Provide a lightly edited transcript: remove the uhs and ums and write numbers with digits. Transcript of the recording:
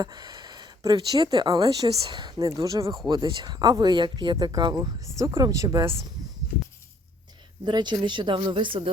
Привчити, але щось не дуже виходить. А ви як п'єте каву? З цукром чи без? До речі, нещодавно висадила.